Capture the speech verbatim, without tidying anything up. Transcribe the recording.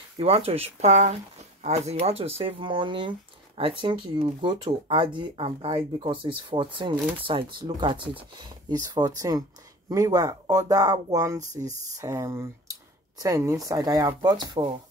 You want to spar, as you want to save money, I think you go to Aldi and buy it because it's fourteen inside. Look at it, it's fourteen. Meanwhile, other ones is um ten inside. I have bought for.